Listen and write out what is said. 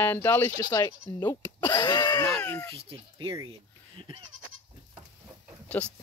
And Dolly's just like, nope. Not interested, period. Just